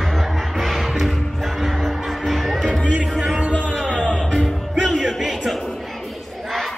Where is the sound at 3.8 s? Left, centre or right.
Right.